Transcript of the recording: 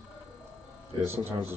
Yeah, sometimes.